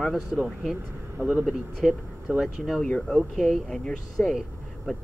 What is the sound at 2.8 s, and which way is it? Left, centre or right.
Speech, centre.